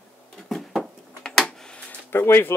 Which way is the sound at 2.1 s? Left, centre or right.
Left.